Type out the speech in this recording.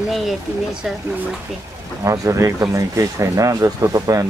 नै यति नै सर, नमस्ते। हजुर, एकदमै केही छैन। जस्तो तपाईँ।